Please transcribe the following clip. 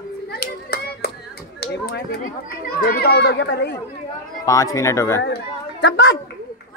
देबू तो आउट हो गया पहले ही। 5 मिनट हो गए। चब्बा।